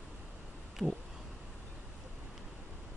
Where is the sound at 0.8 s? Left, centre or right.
Left.